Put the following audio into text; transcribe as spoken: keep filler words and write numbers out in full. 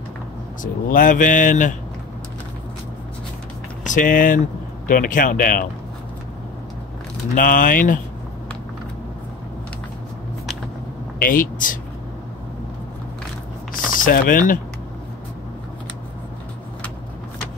It's eleven, ten, doing a countdown. Nine, eight, seven,